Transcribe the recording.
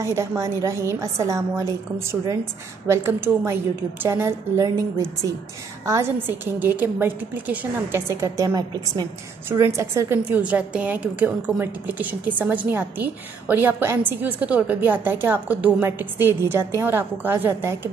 बिस्मिल्लाहिर्रहमानिर्रहीम। अस्सलामुअलैकुम students, welcome to my YouTube channel learning with Zee. आज हम सीखेंगे कि मल्टीप्लिकेशन हम कैसे करते हैं मैट्रिक्स में। स्टूडेंट्स अक्सर कंफ्यूज रहते हैं क्योंकि उनको मल्टीप्लिकेशन की समझ नहीं आती और ये आपको MCQs के तौर पे भी आता है कि आपको दो मैट्रिक्स दे दिए जाते हैं और आपको कहा जाता है कि।